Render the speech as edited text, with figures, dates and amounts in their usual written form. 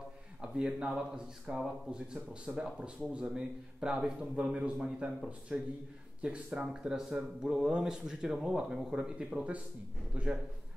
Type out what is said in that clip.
A vyjednávat a získávat pozice pro sebe a pro svou zemi právě v tom velmi rozmanitém prostředí těch stran, které se budou velmi složitě domlouvat, mimochodem i ty protestní, protože